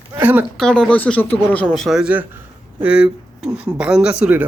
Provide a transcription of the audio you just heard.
এখানে কাটা রয়েছে সবচেয়ে বড় সমস্যা, এই যে এই ভাঙ্গা চুরিটা।